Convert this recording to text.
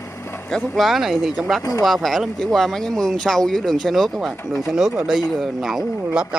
Cái thuốc lá này thì trong đất nó qua khỏe lắm, chỉ qua mấy cái mương sâu dưới đường xe nước các bạn. Đường xe nước là đi nổ lắp.